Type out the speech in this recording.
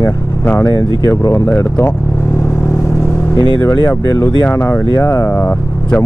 நானே NGK bro வந்து எடுத்தோம். இனி இது வழியாக அப்படியே லுதியானா வழியாக ஜம்மு.